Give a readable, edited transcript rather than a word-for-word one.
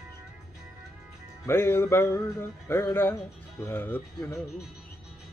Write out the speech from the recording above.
May the bird of paradise fly up your nose.